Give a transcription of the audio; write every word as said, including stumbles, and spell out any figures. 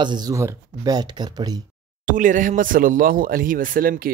ज़ुहर बैठ कर पढ़ी। रसूल रहमत सल्लल्लाहु अलैहि वसल्लम के।